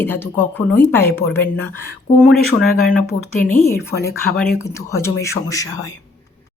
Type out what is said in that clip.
ধাতু কখনোই পায়ে পরবেন না। কোমরে সোনার গয়না পরতে নেই, এর ফলে খাবারেও কিন্তু হজমের সমস্যা হয়।